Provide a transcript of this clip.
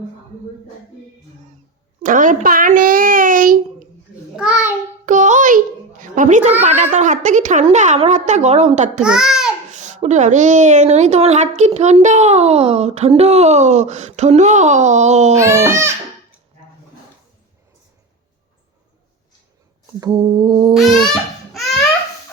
আমার পা নেই। কই বাবরে, তোর পাটা, তোর হাতটা কি ঠান্ডা? আমার হাতটা গরম তার থেকে। ওরে বাবরে ননি, তোমার হাত কি ঠান্ডা ঠান্ডা ঠান্ডা। ভূ।